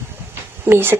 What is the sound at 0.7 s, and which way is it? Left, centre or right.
Speech, right.